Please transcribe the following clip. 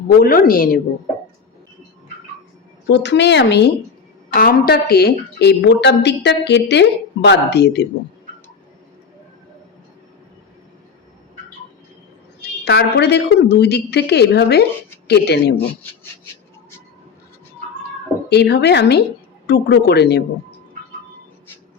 বোলও নিয়ে নেব। প্রথমে আমি আমটাকে এই বোটার দিকটা কেটে বাদ দিয়ে দেব। তারপরে দেখুন দুই দিক থেকে এইভাবে কেটে নেব। এইভাবে আমি টুকরো করে নেব।